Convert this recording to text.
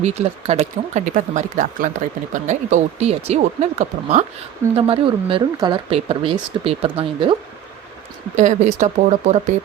வீட்டில் கிடைக்கும். கண்டிப்பாக இந்த மாதிரி கிராஃப்ட்லாம் ட்ரை பண்ணி பாருங்கள். இப்போ ஒட்டியாச்சு. ஒட்டினதுக்கப்புறமா இந்த மாதிரி ஒரு maroon colour paper, waste paper தான் இது. வேஸ்ட்டாக போட போகிற.